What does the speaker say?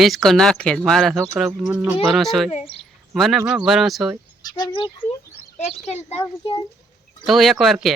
હિંચકો નાખે જ. મારા છોકરા મનનો ભરોસો હોય, મને પણ ભરોસો હોય. તમે એક ખેલતા. તો એકવાર કે.